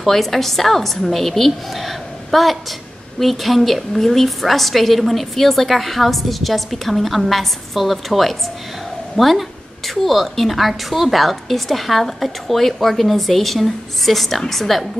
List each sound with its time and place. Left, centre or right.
0.0 s a woman's voice: centre